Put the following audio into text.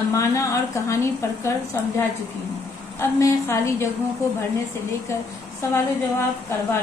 माना और कहानी पढ़कर समझा चुकी हूँ। अब मैं खाली जगहों को भरने से लेकर सवाल जवाब करवा।